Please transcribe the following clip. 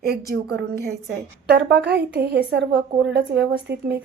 एकजीव करून घ्यायचं आहे. तर बघा, इथे हे सर्व कोरडंच व्यवस्थित मिक्स.